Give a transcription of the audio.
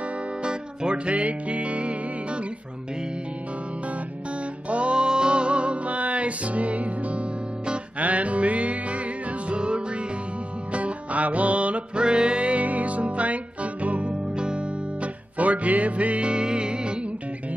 For taking from me all my sin and misery. I want to praise and thank you, Lord, for giving to me.